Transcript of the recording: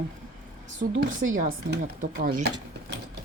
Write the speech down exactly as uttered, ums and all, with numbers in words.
Суду все ясно, як то кажуть.